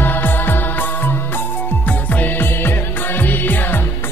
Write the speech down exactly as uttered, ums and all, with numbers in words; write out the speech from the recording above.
Joseph Maria.